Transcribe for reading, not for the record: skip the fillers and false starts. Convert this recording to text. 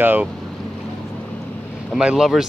Go. And my lovers.